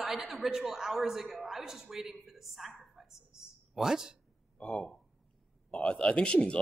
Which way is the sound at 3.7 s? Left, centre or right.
Centre.